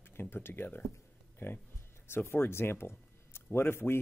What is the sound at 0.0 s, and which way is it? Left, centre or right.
Speech, left.